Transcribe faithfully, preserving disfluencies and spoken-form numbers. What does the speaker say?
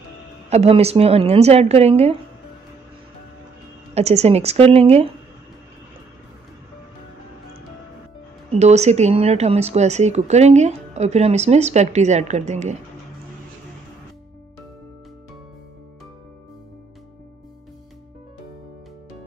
अब हम इसमें अनियंस ऐड करेंगे, अच्छे से मिक्स कर लेंगे। दो से तीन मिनट हम इसको ऐसे ही कुक करेंगे और फिर हम इसमें स्पैगटीज़ ऐड कर देंगे।